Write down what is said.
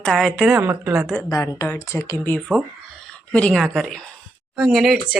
താഴത്തിന് നമുക്കുള്ളത് ഇതാണ് കേട്ടോ, ഇടിച്ചക്കയും ബീഫും മുരിങ്ങാക്കറിയും. അപ്പോൾ ഇങ്ങനെ.